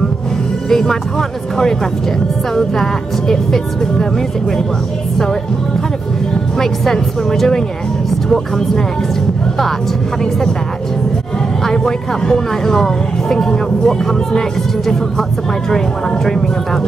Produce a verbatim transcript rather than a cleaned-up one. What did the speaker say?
The, my partner's choreographed it so that it fits with the music really well. So it kind of makes sense when we're doing it as to what comes next. But having said that, I wake up all night long thinking of what comes next in different parts of my dream when I'm dreaming about.